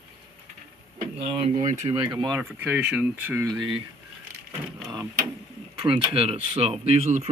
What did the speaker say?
Now I'm going to make a modification to the print head itself. These are the